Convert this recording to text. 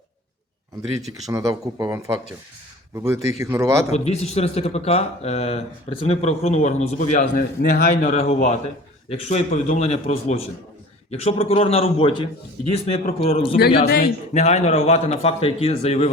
Андрій тільки що надав купу вам фактів. Ви будете їх ігнорувати? По 214 КПК працівник правоохоронного органу зобов'язаний негайно реагувати, якщо є повідомлення про злочин. Якщо прокурор на роботі і дійсно є прокурором, зобов'язаний негайно реагувати на факти, які заявив.